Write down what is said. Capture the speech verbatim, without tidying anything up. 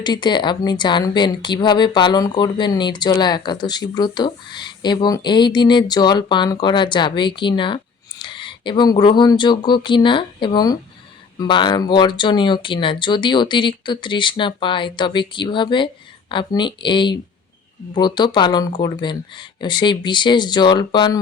ভিডিওটিতে আপনি জানবেন কিভাবে পালন করবেন নির্জলা একাদশী ব্রত এবং এই দিনে জল পান করা যাবে কি না এবং গ্রহণযোগ্য কি না এবং বা বর্জনীয় কি না। যদি অতিরিক্ত তৃষ্ণা পায় তবে কিভাবে আপনি এই ব্রত পালন করবেন, সেই বিশেষ জলপান।